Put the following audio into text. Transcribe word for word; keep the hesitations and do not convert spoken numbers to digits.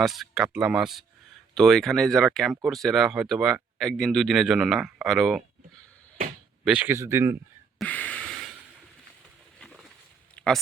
মাছ, কাতলা মাছ। তো এখানে যারা ক্যাম্প করছে এরা হয়তোবা একদিন দুই দিনের জন্য না, আরও বেশ কিছুদিন।